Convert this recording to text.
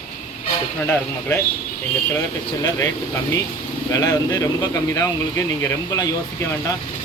டிஃப்ரெண்ட்டாக இருக்கும் மக்களே. எங்கள் திலகர் டெக்ஸ்டைலில் ரேட்டு கம்மி, விலை வந்து ரொம்ப கம்மி தான் உங்களுக்கு. நீங்கள் ரொம்பலாம் யோசிக்க வேண்டாம்.